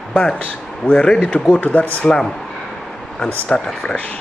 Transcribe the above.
But we are ready to go to that slum and start afresh.